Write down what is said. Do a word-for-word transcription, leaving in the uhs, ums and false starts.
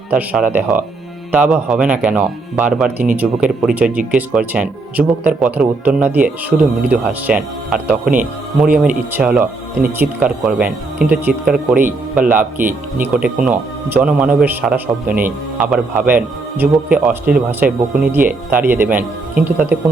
তার সারা দেহ। তা বা হবে না কেন? বারবার তিনি যুবকের পরিচয় জিজ্ঞেস করছেন। যুবক তার কথার উত্তর না দিয়ে শুধু মৃদু হাসছেন। আর তখনই মরিয়মের ইচ্ছা হলো তিনি চিৎকার করবেন, কিন্তু চিৎকার করেই বা লাভ কি? নিকটে কোনো জনমানবের সারা শব্দ নেই। আবার ভাবেন যুবককে অশ্লীল ভাষায় বকুনি দিয়ে তাড়িয়ে দেবেন, কিন্তু তাতে কোনো।